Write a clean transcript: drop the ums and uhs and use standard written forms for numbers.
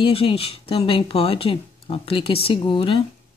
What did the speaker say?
E a gente também pode, ó, clica e segura.